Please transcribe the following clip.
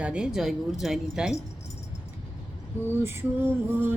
Radhe, Joy Gour, Joy Nitai. Kusum.